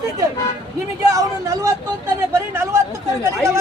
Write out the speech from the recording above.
ನಿಮಗೆ ಅವನು 40 ಅಂತಾನೆ, ಬರೀ 40 ಕರುಗಳಿಗೆ.